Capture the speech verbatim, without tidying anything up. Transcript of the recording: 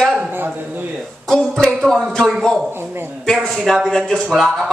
Hallelujah. Kumpleto ang joy mo. Amen. Pero sinabi ng Diyos, wala ka.